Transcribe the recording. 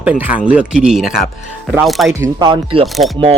เป็นทางเลือกที่ดีนะครับ เราไปถึงตอนเกือบ 6 โม